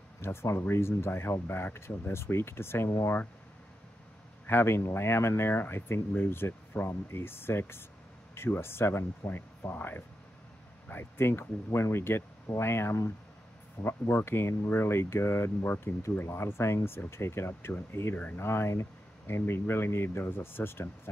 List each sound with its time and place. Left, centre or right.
0.2 s speech: left
4.5 s speech: left
18.1 s speech: left
18.4 s speech: left